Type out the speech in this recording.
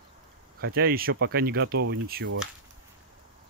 Хотя еще пока не готово ничего.